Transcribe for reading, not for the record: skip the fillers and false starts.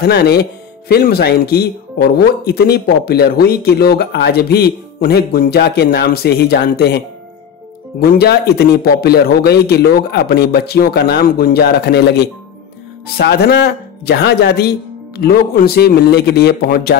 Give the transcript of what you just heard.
साधना ने film sign की और वो इतनी पॉपुलर हुई कि लोग आज भी उन्हें गुंजा के नाम से ही जानते हैं। गुंजा इतनी पॉपुलर हो गई कि लोग अपनी बच्चियों का नाम गुंजा रखने लगे। साधना जहां जाती लोग उनसे मिलने के लिए पहुंच जाते।